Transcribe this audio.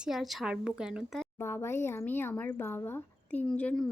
আর ছাড়বো কেন? তাই বাবাই, আমি, আমার বাবা তিনজন।